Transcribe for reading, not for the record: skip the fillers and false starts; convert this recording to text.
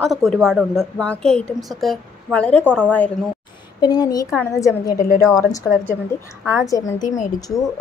അതൊക്കെ ഒരുപാടുണ്ട്. ബാക്കി ഐറ്റംസൊക്കെ വളരെ കുറവായിരുന്നു. പിന്നെ ഞാൻ ഈ കാണുന്ന ജമന്തി ഉണ്ടല്ലോ, ഒരു ഓറഞ്ച് കളർ ജമന്തി, ആ ജമന്തി മേടിച്ചു.